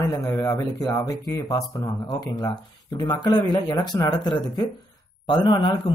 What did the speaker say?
மாநிலங்களவைக்கு அவைக்கு பாஸ் பண்ணுவாங்க. ஓகேங்களா? இப்படி மக்களவையில் எலெக்ஷன் நடத்துறதுக்கு 14 நாளுக்கு.